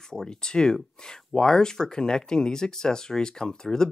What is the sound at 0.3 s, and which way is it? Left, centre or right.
Speech, left.